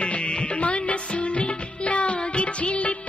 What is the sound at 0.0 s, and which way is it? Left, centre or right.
Music, left.